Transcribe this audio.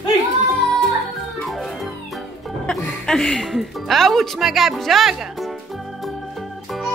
A última, Gabi, joga!